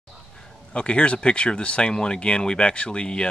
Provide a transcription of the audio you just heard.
Okay, here's a picture of the same one again. We've actually